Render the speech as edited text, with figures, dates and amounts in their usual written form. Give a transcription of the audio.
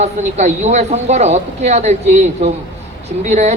왔으니까 이후에 선거를 어떻게 해야 될지 좀 준비를.